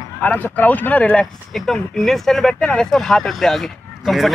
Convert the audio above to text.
आराम से क्राउच बना, रिलैक्स, एकदम इंडियन स्टाइल में बैठते हैं ना वैसे, और हाथ रख दे आगे। कंफर्टेबल।